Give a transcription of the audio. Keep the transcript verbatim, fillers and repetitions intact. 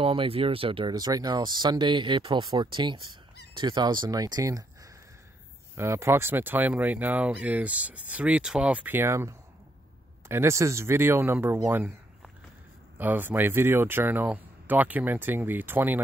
All my viewers out there, it is right now Sunday, April fourteenth, two thousand nineteen. Uh, approximate time right now is three twelve p m And this is video number one of my video journal documenting the twenty nineteen.